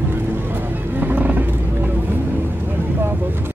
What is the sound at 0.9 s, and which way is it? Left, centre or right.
Music, right.